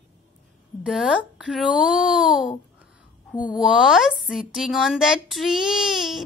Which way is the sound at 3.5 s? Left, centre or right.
Centre.